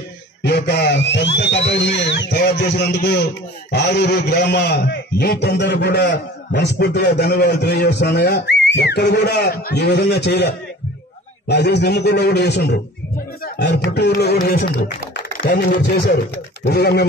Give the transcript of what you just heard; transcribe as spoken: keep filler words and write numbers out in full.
ఈ యొక్క పెద్ద కటౌట్ని తయారు చేసినందుకు ఆరూరు గ్రామ యూత్ అందరూ కూడా మనస్ఫూర్తిగా ధన్యవాదాలు తెలియజేస్తున్నాయా. ఎక్కడ కూడా ఈ విధంగా చేయలే. నాకు తెలిసి నిమ్మకూరులో కూడా చేసిండ్రు, ఆయన పుట్టినూరులో కూడా చేసిండ్రు, కానీ మీరు చేశారు. నిజంగా మేము.